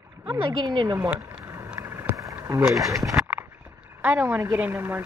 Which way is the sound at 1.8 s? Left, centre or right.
Right.